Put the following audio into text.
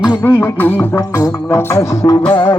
இனிய கீதம் ஓம் நம சிவாய.